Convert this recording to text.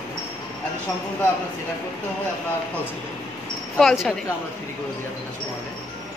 আর সম্পূর্ণ আপনার সেট করতে হয় আপনার ফলসাতে। ফলসাতে। আমরা ফ্রি করে দিই আপনার কাস্টমারকে।